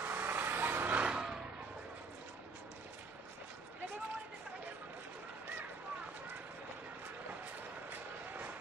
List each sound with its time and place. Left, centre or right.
0.0 s vehicle: right
1.0 s vehicle: centre